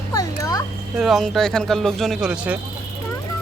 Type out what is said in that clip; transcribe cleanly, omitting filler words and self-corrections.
রংটা এখানকার লোকজনই করেছে।